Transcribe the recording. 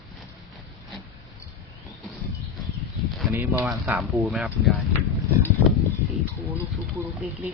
อันนี้ประมาณ3 ภูไหมครับคุณยาย สี่ภูลูกภูลูกเล็กๆ